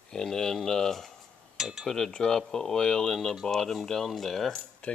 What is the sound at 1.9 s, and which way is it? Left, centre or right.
Speech, centre.